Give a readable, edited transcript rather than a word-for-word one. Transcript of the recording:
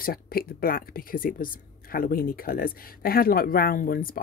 I picked the black because it was Halloweeny colours. They had like round ones, but